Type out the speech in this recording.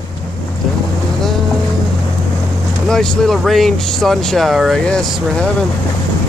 A nice little range sun shower, I guess we're having.